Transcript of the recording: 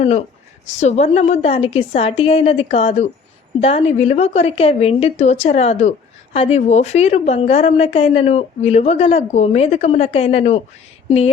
సువర్ణము దానికి సాటి అయినది కాదు. దాని విలువ కొరకే వెండి తోచరాదు. అది ఓఫీరు బంగారమునకైనను విలువగల గోమేదకమునకైనను.